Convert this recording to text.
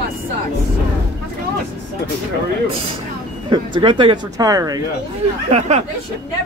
Sucks. How's it going? How are you? It's a good thing it's retiring. Yeah. They should never.